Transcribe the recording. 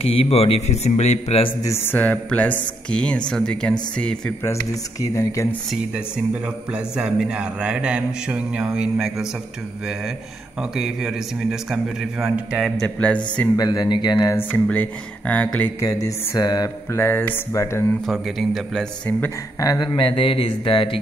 Keyboard, if you simply press this plus key, so you can see, if you press this key, then you can see the symbol of plus have been arrived. I am showing now in Microsoft Word. Okay, if you are using Windows computer, if you want to type the plus symbol, then you can simply click this plus button for getting the plus symbol. Another method is that you